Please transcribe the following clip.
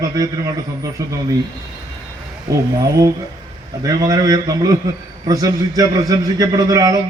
അദ്ദേഹത്തിന് വളരെ സന്തോഷം തോന്നി. ഓ, മാവോ അദ്ദേഹം അങ്ങനെ നമ്മൾ പ്രശംസിക്കപ്പെടുന്ന ഒരാളൊന്നും.